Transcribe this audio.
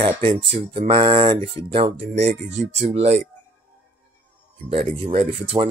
Tap into the mind. If you don't, then nigga, you too late. You better get ready for 20.